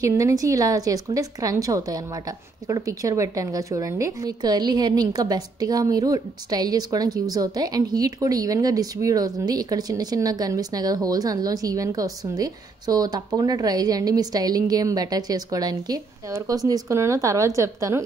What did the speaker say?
కింద నుంచి ఇలా చేసుకుంటే స్క్రంచ్ అవుతాయి అనమాట. ఇక్కడ పిక్చర్ పెట్టాను కదా చూడండి. మీ కర్లీ హెయిర్ని ఇంకా బెస్ట్గా మీరు స్టైల్ చేసుకోవడానికి యూజ్ అవుతాయి. అండ్ హీట్ కూడా ఈవెన్గా డిస్ట్రిబ్యూట్ అవుతుంది. ఇక్కడ చిన్న చిన్నగా కనిపిస్తున్నాయి కదా హోల్స్, అందులోంచి ఈవెన్గా వస్తుంది. సో తప్పకుండా ట్రై చేయండి మీ styling game better చేసుకోవడానికి. ఎవరి కోసం తీసుకున్నానో తర్వాత చెప్తాను.